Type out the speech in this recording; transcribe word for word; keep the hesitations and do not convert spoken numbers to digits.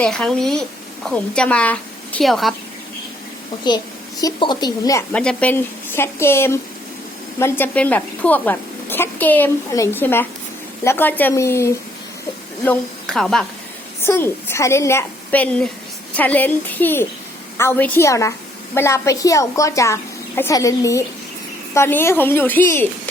แต่ครั้งนี้ผมจะมาเที่ยวครับ โอเค คลิปปกติผมเนี่ย มันจะเป็น cast เกม มันจะเป็นแบบพวกแบบ cast เกมอะไรอย่างงี้ใช่ไหม แล้วก็จะมี ลงเขาบัก ซึ่ง challenge เนี้ยเป็น challenge ที่เอาไปเที่ยวนะ เวลาไปเที่ยวก็จะใช้ challenge นี้ ตอนนี้ผมอยู่ที่